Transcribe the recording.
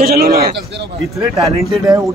चलो ना। इतने टैलेंटेड है।